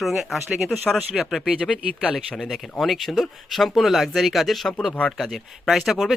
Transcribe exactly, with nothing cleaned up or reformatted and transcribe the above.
আসলে কিন্তু সরাসরি আপনারা পেয়ে যাবেন ঈদ কালেকশনে। দেখেন অনেক সুন্দর, সম্পূর্ণ লাক্সারি কাজের, সম্পূর্ণ ভরাট কাজের। প্রাইসটা পড়বে।